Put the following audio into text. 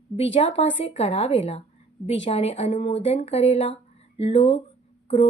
બીજા પાસે કરાવેલા, બીજાને અનુમોદન કરેલા, લોભ, ક્રોધ.